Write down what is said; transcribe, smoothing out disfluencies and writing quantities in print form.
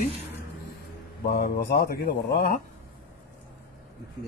ببساطة كده براها.